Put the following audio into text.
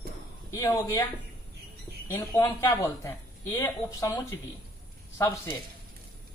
ये हो गया, इनको हम क्या बोलते हैं, ए उपसमुच्चय बी सबसेट।